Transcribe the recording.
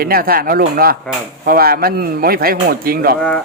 เป็นแนวทางเนาะลุงเนาะ ครับ เพราะว่ามันบ่มีไผฮู้จริงดอก ว่า